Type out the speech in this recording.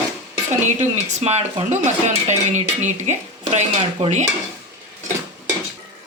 So ನೀಟಾಗಿ mix ಮಾಡಿಕೊಂಡು ಮತ್ತೆ ಒಂದು 5 ಮಿನಿಟ್ಸ್ ನೀಟಿಗೆ ಫ್ರೈ ಮಾಡ್ಕೊಳ್ಳಿ.